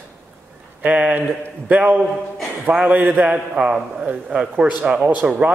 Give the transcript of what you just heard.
And Bell violated that. Of course, also